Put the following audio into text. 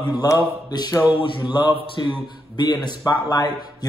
You love the shows. You love to be in the spotlight. You